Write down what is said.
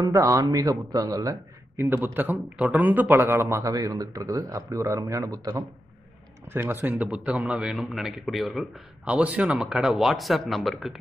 ஆன்மீக புத்தகங்களில் இந்த புத்தகம் தொடர்ந்து பல காலமாகவே இருந்துகிட்டு இருக்குது. அப்படி ஒரு அருமையான புத்தகம், சரிங்களா? ஸோ இந்த புத்தகம்லாம் வேணும்னு நினைக்கக்கூடியவர்கள் அவசியம் நம்ம கடை வாட்ஸ்அப் நம்பருக்கு.